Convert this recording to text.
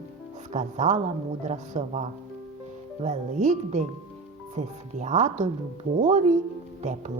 Сказала мудра сова. Великдень – це свято любові, тепла.